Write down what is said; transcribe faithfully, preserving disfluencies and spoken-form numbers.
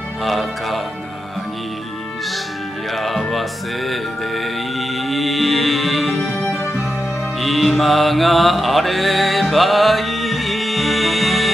儚い幸せでいい。今があればいい。